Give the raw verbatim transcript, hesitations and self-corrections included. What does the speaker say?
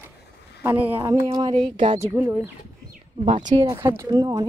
মানে আমি আমার এই গাছগুলো বাঁচিয়ে রাখার জন্য অনেক।